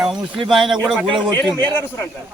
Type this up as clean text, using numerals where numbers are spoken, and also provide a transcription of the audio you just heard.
ముస్లిం ఆయన కూడా గులగొట్టిండు.